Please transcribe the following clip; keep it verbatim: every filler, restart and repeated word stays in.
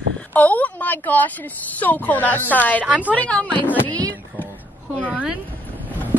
Oh my gosh, it is so cold outside. I'm putting on my hoodie. Hold on.